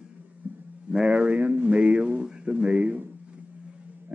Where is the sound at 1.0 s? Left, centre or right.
Right.